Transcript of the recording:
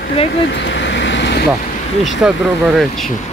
Pregled. Da, i šta drugo reći?